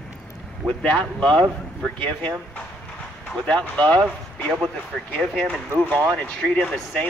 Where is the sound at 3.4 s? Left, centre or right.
Centre.